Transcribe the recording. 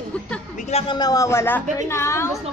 Bigla kang nawawala. For now.